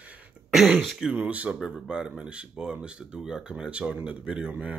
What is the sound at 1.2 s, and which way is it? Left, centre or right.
Speech, right.